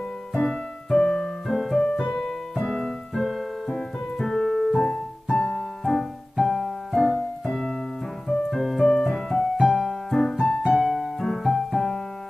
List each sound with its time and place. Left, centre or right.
0.3 s music: centre
1.5 s keyboard: centre
1.8 s keyboard: centre
3.2 s keyboard: centre
4.7 s music: centre
5.9 s music: centre
7.4 s piano: centre
8.3 s music: centre
10.8 s music: centre
11.1 s music: centre